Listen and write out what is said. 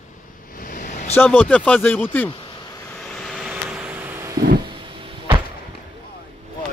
עכשיו בעוטף עזה יירוטים.